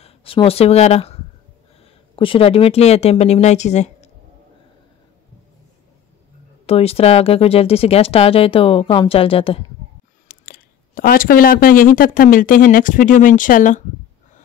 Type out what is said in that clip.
समोसे वगैरह कुछ रेडीमेड ले आते हैं, बनी बनाई चीज़ें। तो इस तरह अगर कोई जल्दी से गेस्ट आ जाए तो काम चल जाता है। तो आज का व्लॉग में यहीं तक था, मिलते हैं नेक्स्ट वीडियो में इंशाल्लाह।